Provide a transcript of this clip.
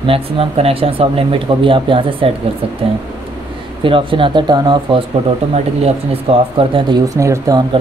Maximum connection of limit को भी आप यहाँ से सेट कर सकते हैं। फिर ऑप्शन आता है turn off hotspot automatically option, इसको ऑफ करते हैं तो यूज़ नहीं करते, ऑन करते।